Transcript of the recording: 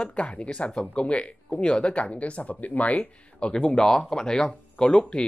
Tất cả những cái sản phẩm công nghệ cũng như là tất cả những cái sản phẩm điện máy ở cái vùng đó, các bạn thấy không? Có lúc thì